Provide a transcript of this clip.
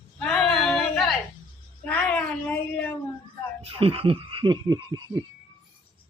કાળા લઈ લઉં.